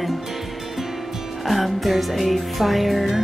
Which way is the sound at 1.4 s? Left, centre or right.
Centre.